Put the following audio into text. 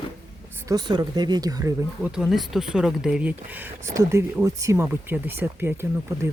149 гривень. От вони 149. 109, оці, мабуть, 55, а ну подивимось.